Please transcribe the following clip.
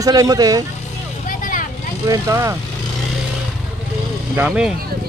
Sa mo, te? 50 lang. 50. Ang dami.